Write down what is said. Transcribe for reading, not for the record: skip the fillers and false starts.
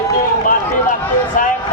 माफी मागतो साहेब.